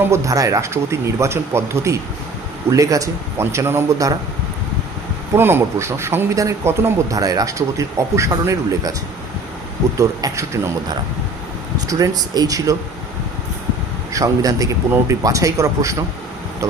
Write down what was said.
নম্বর ধারায় রাষ্ট্রপতির নির্বাচন পদ্ধতির উল্লেখ আছে? 55 নম্বর ধারা। 15 নম্বর প্রশ্ন, সংবিধানের কত নম্বর ধারায় রাষ্ট্রপতির অপসারণের উল্লেখ আছে? উত্তর 61 নম্বর ধারা। স্টুডেন্টস, এই ছিল সংবিধান থেকে 15টি বাছাই করা প্রশ্ন। তবে